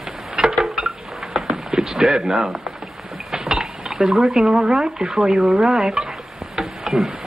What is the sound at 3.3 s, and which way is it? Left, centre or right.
Cutlery, centre.